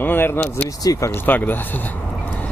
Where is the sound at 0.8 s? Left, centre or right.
Left.